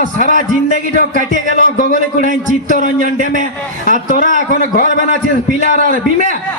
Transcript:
সারা জিন্দেগিটা কাটিয়ে গেল গগলে কুড়াই চিত্তরঞ্জন ড্যামে, আর তোরা এখন ঘর বানাচ্ছিস পিলার আর বিমে।